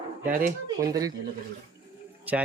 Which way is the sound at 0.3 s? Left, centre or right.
Right.